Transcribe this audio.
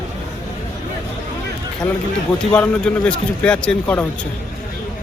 খেলার কিন্তু গতি বাড়ানোর জন্য বেশ কিছু প্লেয়ার চেঞ্জ করা হচ্ছে।